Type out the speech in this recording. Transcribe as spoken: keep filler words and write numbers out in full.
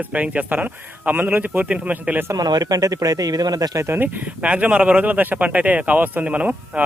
Spraying చేస్తాను. ఆ మందు నుంచి పూర్తి ఇన్ఫర్మేషన్ తెలియస్తాను. మన వరి పంట అయితే ఇప్పుడైతే ఈ విధమైన దశలో అయితే ఉంది. మాక్సిమం అరవై రోజుల దశ పంట అయితే కావస్తుంది మనము.